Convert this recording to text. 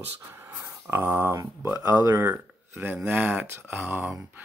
But other than that,